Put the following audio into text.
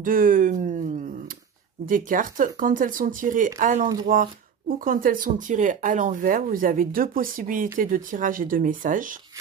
des cartes. Quand elles sont tirées à l'endroit ou quand elles sont tirées à l'envers, vous avez deux possibilités de tirage et de message.